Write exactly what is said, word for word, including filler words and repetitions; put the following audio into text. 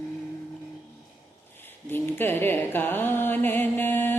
ദിൻകരകാനന.